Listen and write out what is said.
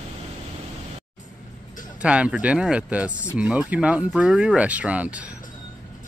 Time for dinner at the Smoky Mountain Brewery Restaurant.